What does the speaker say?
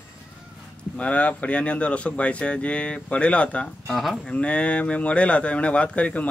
મારા ફળિયાની અંદર અશોકભાઈ છે જે પડેલા હતા. એમને મેં મળેલા હતા, એમણે વાત કરી કે.